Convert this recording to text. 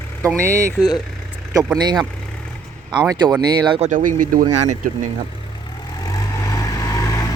ตรงนี้คือจบวันนี้ครับ เอาให้จบวันนี้แล้วก็จะวิ่งไปดูงานอีกจุดหนึ่งครับ